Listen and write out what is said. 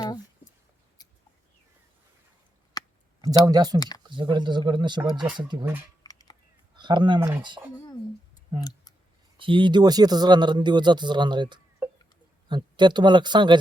जाऊन दे, असून दे, कसं घडेल तसं घडेल, नशिबात जे असेल ती होईल, हार नाही म्हणायची. ही दिवस येतच राहणार आणि दिवस जातच राहणार आहेत. आणि त्यात तुम्हाला सांगायचं.